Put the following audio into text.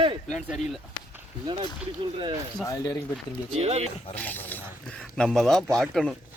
Plan சரியில்லை. என்னடா இப்படி சொல்ற? சாயல் வரைக்கும் போயிட்டு திரும்பியாச்சு. நம்ம தான் பார்க்கணும்.